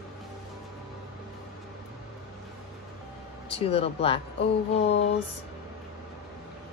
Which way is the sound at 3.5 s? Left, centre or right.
Centre.